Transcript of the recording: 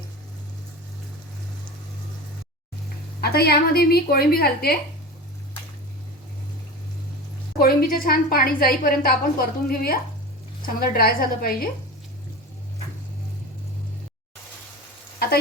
आता यामध्ये मी कोळिंबी घालते. कोळिंबीचे छान पाणी जाईपर्यंत आपण परतून घेऊया. चांगलं ड्राय झालं पाहिजे. आता.